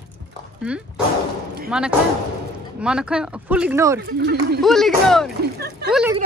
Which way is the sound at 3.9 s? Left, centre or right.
Right.